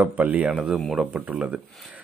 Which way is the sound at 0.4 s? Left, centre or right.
Centre.